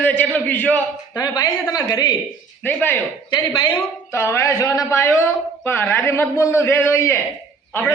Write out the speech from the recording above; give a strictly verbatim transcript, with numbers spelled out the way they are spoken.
કેટલું પીશો? તમે પાઈ છે તમારા ઘરે? નહીં પાયો. તેની પાયું? તો હવે છો ને પાયો, પણ હરાજી મત બોલતો જે જોઈએ આપણે.